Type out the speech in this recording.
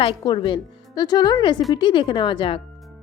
Like করবেন। তো চলুন রেসিপিটি দেখে নেওয়া যাক।